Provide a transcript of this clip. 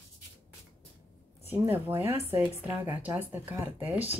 Simt nevoia să extrag această carte și